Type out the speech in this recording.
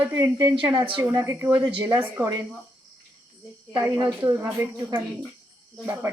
হয়তো ইন্টেনশন আছে, ওনাকে কেউ হয়তো জেলাস করেন, তাই হয়তো এভাবে একটুখানি ব্যাপার।